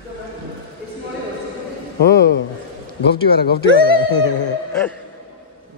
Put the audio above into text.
हो, घोप्टी भएर घोप्टी भएर।